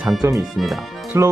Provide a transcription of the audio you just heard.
장점이 있습니다.